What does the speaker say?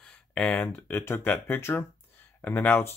And it took that picture, and then now it's